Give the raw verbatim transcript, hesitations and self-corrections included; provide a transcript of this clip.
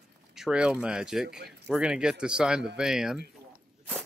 Trail Magic. We're gonna get to sign the van.